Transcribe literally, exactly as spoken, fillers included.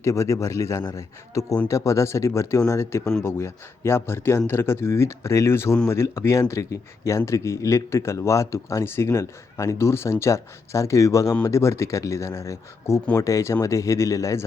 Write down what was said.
पदे भरली जाणार आहे. तो कोणत्या पदासाठी भरती होणार आहे ते पण बघूया. या भरती अंतर्गत विविध रेल्वे झोनमधील अभियांत्रिकी, यांत्रिकी, इलेक्ट्रिकल, वाहतूक आणि सिग्नल आणि दूरसंचार सारख्या विभागांमध्ये भरती केली जाणार आहे. खूप मोठ्या याच्यामध्ये हे दिलेलं आहे.